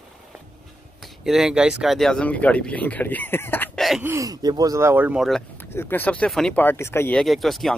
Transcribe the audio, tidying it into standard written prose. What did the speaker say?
ये देखें गाइस, कायदे आज़म की गाड़ी भी यहीं खड़ी है। ये बहुत ज़्यादा ओल्ड मॉडल है। इसमें सबसे फनी पार्ट इसका ये है कि एक तो इसकी।